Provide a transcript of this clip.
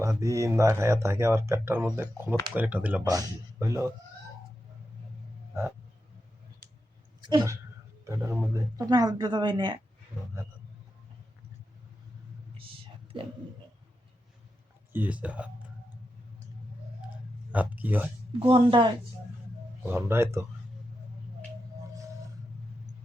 সারাদিন না খাইয়া থাকে, আবার পেটটার মধ্যে খোলক করে একটা দিলে বাড়ি হইলো। হ্যাঁ, পেটের মধ্যে আপনার হাত ব্যথা পাই না। কি হয়েছে? হাত হাত কি হয়? গন্ডায়। গন্ডায় তো।